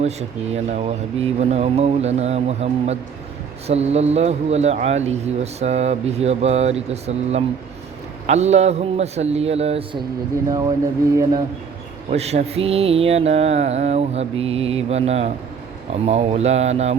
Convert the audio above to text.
وشفينا وحبيبنا ومولانا محمد صلى الله على آله وصحبه وبارك وسلم. اللهم صل على سيدنا ونبينا وشفينا وحبيبنا ومولانا.